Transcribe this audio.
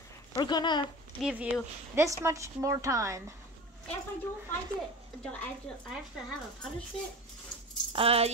We're gonna give you this much more time. If I don't find it, do I have to have a punishment?